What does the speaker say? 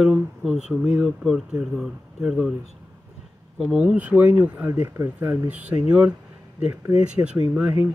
Consumidos por terdores. Como un sueño al despertar, mi Señor desprecia su imagen.